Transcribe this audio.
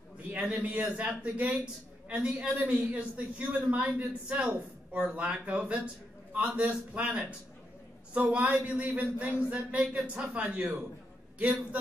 The enemy is at the gate, and the enemy is the human mind itself, or lack of it, on this planet. So why believe in things that make it tough on you? Give the